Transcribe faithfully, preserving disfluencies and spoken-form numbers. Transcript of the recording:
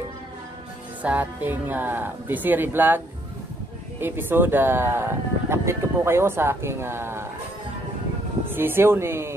Sa ating uh, Bisiri Vlog episode, uh, update ko po kayo sa aking uh, sisiw ni.